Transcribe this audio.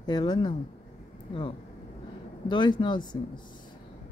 Ela não. Ó, dois nozinhos.